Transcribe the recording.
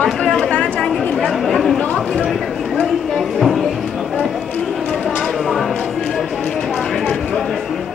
आपको यहाँ बताना चाहेंगे कि लगभग 9 किलोमीटर की दूरी तय करके 3500।